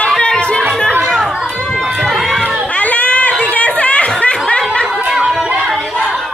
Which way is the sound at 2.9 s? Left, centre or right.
Left.